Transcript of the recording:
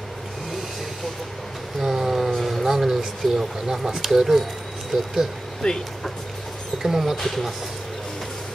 何捨てようかな。まあ捨てる。捨てて、ポケモン持ってきます。